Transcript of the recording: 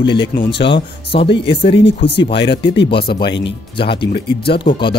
लेख्नुहुन्छ, सधैँ यसरी नै खुसी भएर त्यतै बस बहिनी, जहाँ तिम्रो इज्जतको कदर।